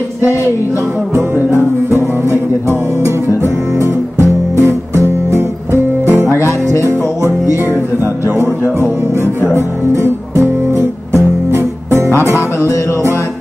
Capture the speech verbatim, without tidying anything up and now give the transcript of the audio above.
Days on the road and I'm gonna make it home tonight. I got ten forward gears and a Georgia overdrive. I'm popping little white.